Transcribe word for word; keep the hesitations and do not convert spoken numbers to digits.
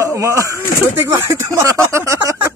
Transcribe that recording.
Ma. Muntik ba ito?